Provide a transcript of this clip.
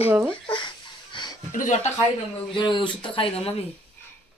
বাবা। একটু জ্বরটা খাই দাও, ওষুধটা খাই দাও মামি।